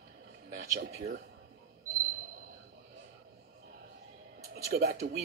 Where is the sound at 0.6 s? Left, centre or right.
Right.